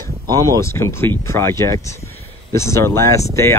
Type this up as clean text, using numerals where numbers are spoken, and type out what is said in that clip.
Almost complete project. This is our last day.